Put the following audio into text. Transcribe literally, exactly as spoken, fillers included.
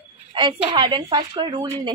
ऐसे hard and fast कोई rule नहीं।